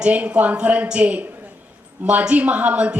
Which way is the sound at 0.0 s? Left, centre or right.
Centre.